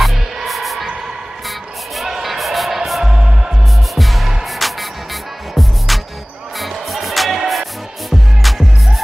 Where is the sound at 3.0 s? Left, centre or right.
Centre.